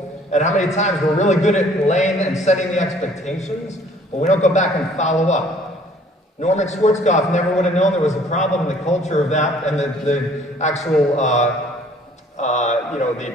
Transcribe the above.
At how many times we're really good at laying and setting the expectations, but we don't go back and follow up. Norman Schwarzkopf never would have known there was a problem in the culture of that and the actual, the